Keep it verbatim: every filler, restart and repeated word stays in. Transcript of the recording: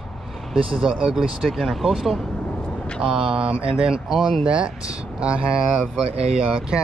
This is an Ugly Stik Intercoastal. Um, and then on that, I have a, a, a